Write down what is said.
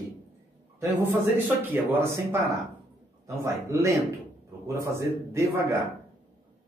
Então eu vou fazer isso aqui agora sem parar. Então vai, lento, procura fazer devagar.